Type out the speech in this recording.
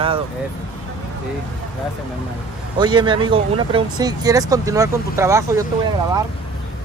Eso. Sí, gracias, mi hermano. Oye, mi amigo, una pregunta. Si quieres continuar con tu trabajo, yo te voy a grabar.